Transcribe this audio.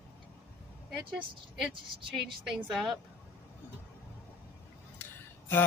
It just changed things up.